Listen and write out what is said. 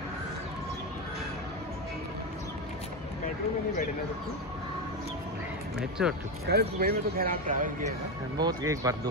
Metro में नहीं बैठे ना सबको? मेट्रो तो क्या? कल दुबई में तो खैर आप ट्रैवल किए ना? बहुत, एक बार दो।